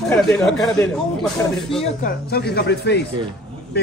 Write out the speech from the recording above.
A cara dele, a cara dele. Como que confia, cara? Sabe o que o Cabrito fez?